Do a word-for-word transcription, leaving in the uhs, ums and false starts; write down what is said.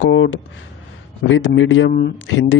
Code with medium Hindi.